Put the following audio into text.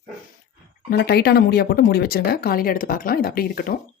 நல்லா டைட்டான மூடியாக போட்டு மூடி வச்சுருங்க. காலையில் எடுத்து பார்க்கலாம். இது அப்படியே இருக்கட்டும்.